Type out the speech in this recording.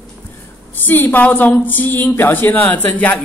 细胞中基因表现量的增加。